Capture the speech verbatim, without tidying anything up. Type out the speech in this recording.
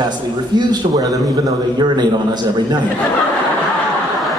Refuse to wear them even though they urinate on us every night.